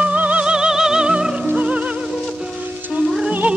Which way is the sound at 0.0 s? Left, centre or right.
Right.